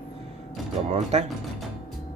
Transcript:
Lo monta.